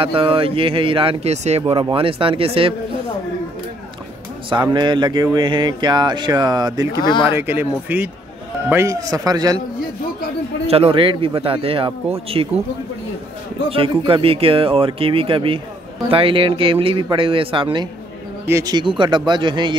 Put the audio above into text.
तो ये है ईरान के सेब और अफ़गानिस्तान के सेब सामने लगे हुए हैं। क्या दिल की बीमारियों के लिए मुफीद भाई सफ़रजल। चलो रेट भी बताते हैं आपको। चीकू का भी और कीवी का भी। थाईलैंड के इमली भी पड़े हुए हैं सामने। ये चीकू का डब्बा जो है ये।